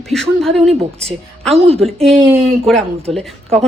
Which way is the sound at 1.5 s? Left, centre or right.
Right.